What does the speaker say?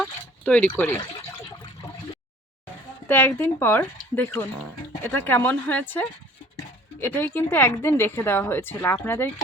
তৈরি করি। তো একদিন পর দেখুন এটা কেমন হয়েছে। এটাই কিন্তু একদিন রেখে দেওয়া হয়েছিল। আপনাদেরকে।